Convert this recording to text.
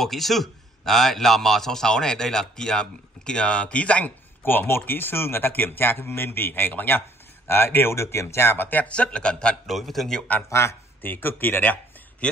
Của kỹ sư. Đấy, LM66 này, đây là ký danh của một kỹ sư người ta kiểm tra cái main vỉ này các bác nhá. Đấy, đều được kiểm tra và test rất là cẩn thận đối với thương hiệu Alpha thì cực kỳ là đẹp. Phía